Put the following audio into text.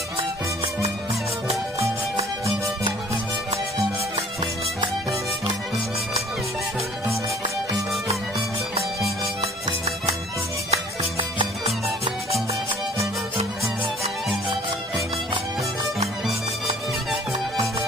(no speech)